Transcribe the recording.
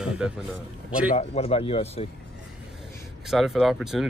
No, definitely not. What about USC? Excited for the opportunity.